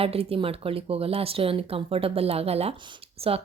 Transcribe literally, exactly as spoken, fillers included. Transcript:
ರೀತಿ ಮಾಡ್ಕೊಳ್ಳಿಕ್ಕೆ ಹೋಗಲ್ಲ, ಅಷ್ಟು ನನಗೆ ಕಂಫರ್ಟಬಲ್ ಆಗಲ್ಲ. ಸೊ.